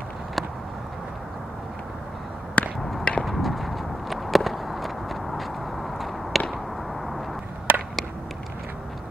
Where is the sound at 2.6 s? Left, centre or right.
Left.